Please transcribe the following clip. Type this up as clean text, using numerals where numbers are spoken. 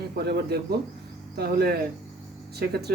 পরে আবার দেখব। তাহলে সেক্ষেত্রে।